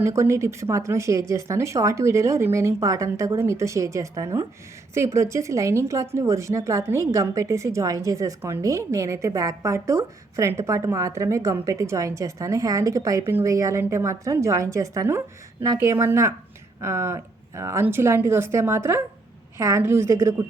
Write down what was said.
కొన్ని కొన్ని టిప్స్ మాత్రమే షేర్ చేస్తాను. షార్ట్ వీడియోలో రిమైనింగ్ పార్ట్ అంతా కూడా మీతో షేర్ చేస్తాను. సో ఇప్పుడు వచ్చేసి లైనింగ్ క్లాత్ని ఒరిజినల్ క్లాత్ని గమ్ పెట్టేసి జాయిన్ చేసేసుకోండి. నేనైతే back part front part మాత్రమే గమ్ పెట్టి జాయిన్ చేస్తాను. హ్యాండ్కి పైపింగ్ వేయాలంటే మాత్రం జాయిన్ చేస్తాను. నాకేమన్నా అంచు లాంటిది వస్తే మాత్రం హ్యాండ్ లూజ్ దగ్గర.